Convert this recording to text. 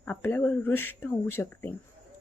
आपल्यावर रुष्ट होऊ शकते.